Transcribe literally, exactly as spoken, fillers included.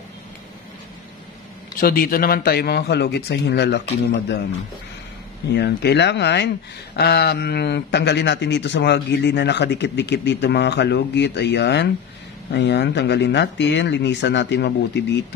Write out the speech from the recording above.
So dito naman tayo mga kalugit sa hinlalaki ni Madam. Ayan, kailangan um, tanggalin natin dito sa mga gilid na nakadikit-dikit dito mga kalugit. Ayan. Ayan, tanggalin natin. Linisan natin mabuti dito.